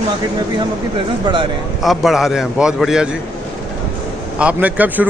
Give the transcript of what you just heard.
Market में भी हम अपनी प्रेजेंस बढ़ा रहे हैं। आप बढ़ा रहे हैं, बहुत बढ़िया जी। आपने कब शुरू?